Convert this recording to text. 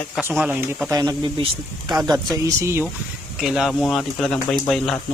Kaso nga lang, hindi pa tayo nagbe-base kaagad sa ECU. Kailangan muna natin talagang baybay lahat.